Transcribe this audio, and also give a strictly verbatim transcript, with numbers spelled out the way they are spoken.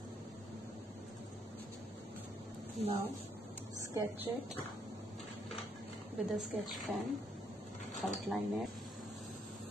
Now sketch it with a sketch pen, outline it.